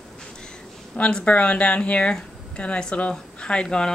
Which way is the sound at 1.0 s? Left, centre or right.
Left.